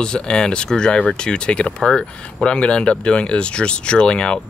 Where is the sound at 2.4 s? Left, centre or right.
Left.